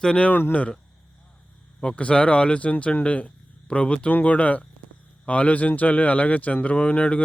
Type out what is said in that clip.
ఉంటున్నారు. ఒక్కసారి ఆలోచించండి. ప్రభుత్వం కూడా ఆలోచించాలి. అలాగే చంద్రబాబు నాయుడు.